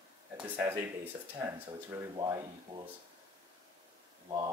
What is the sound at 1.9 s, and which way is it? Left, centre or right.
Speech, centre.